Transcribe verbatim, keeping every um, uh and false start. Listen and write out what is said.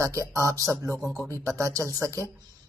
ताकि आप सब लोगों को भी पता चल सके।